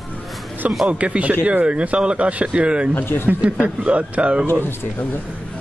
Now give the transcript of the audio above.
Some, oh, Giffy shit earring. Let's have a look at our shit earring. And Jason Statham. That's terrible. Jason Statham.